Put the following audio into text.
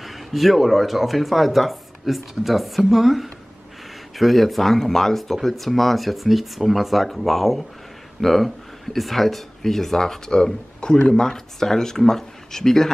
Jo Leute, auf jeden Fall, das ist das Zimmer. Ich würde jetzt sagen, normales Doppelzimmer ist jetzt nichts, wo man sagt, wow, ne? Ist halt, wie gesagt, cool gemacht, stylisch gemacht. Spiegel.